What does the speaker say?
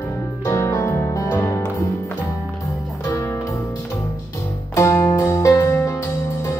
(no speech)